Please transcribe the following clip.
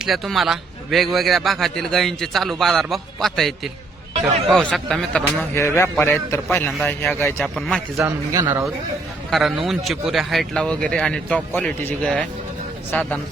तुम्हाला वेगवेगळ्या भागातील गायींचे चालू बाजारभाव पाहता येतील. तर पाहू शकता मित्रांनो, हे व्यापारी आहेत. तर पहिल्यांदा ह्या गायची आपण माहिती जाणून घेणार आहोत, कारण उंची पुऱ्या हाईटला वगैरे आणि टॉप क्वालिटीची गाय आहे. साधारण.